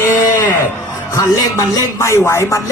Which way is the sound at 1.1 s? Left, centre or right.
Left.